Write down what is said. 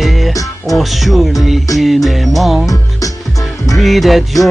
Or surely in a month. Read at your